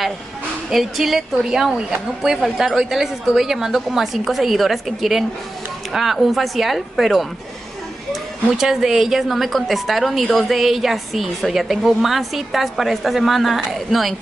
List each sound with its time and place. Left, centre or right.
0.7 s a woman's voice: centre